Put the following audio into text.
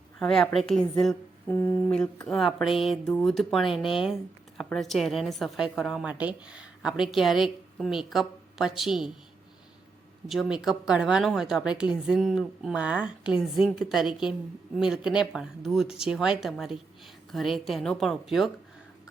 હવે આપણે cleansing milk, આપણે દૂધ પણ એને આપણા ચહેરાને સફાઈ કરવા માટે આપણે ક્યારેક મેકઅપ પછી જો મેકઅપ કાઢવાનો હોય તો આપણે ક્લિન્ઝિંગમાં ક્લિન્ઝિંગ તરીકે મિલ્કને પણ, દૂધ જે હોય તમારી ઘરે તેનો પણ ઉપયોગ.